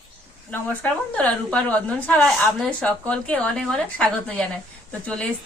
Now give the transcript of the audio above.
নমস্কার বন্ধুরা, রূপার রন্ধনশালায় আপনাদের সকলকে অনেক অনেক স্বাগত জানাই। তো চলে এসেছি।